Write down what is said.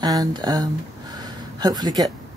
And hopefully get